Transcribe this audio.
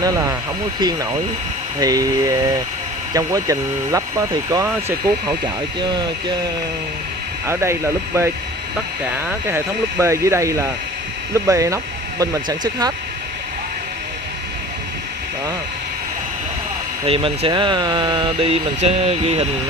Nó là không có khiêng nổi. Thì trong quá trình lắp thì có xe cuốc hỗ trợ chứ ở đây là lớp B, tất cả cái hệ thống lớp B dưới đây là lớp B inox bên mình sản xuất hết. Đó. Thì mình sẽ đi, mình sẽ ghi hình.